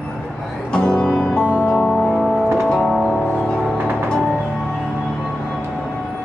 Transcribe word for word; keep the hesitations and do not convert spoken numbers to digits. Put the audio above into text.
(no speech)